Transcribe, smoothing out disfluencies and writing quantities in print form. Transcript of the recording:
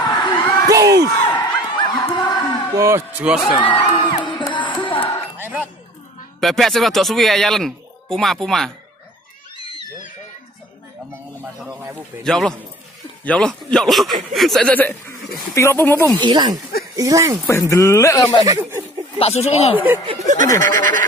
Bus. Wah, jos. Bebek sing rada suwi ayalen. Puma, Puma. Ya Allah. Ya Allah, ya Allah. Sik, sik, sik. Piro pum pum? Ilang, ilang. Bendelek sampean. Tak susuki.